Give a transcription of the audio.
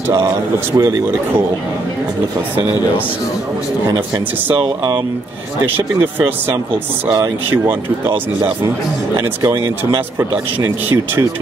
Looks really, really cool. And look how thin it is. Kind of fancy. So they're shipping the first samples in Q1 2011, and it's going into mass production in Q2